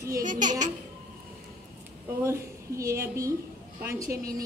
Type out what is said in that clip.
ये गुड़िया, और ये अभी 5-6 महीने।